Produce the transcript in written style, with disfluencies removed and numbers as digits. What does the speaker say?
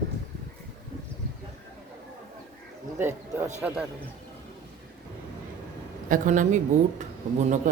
দেখতে অসাধারণ। এখন আমি বুট ভুনা।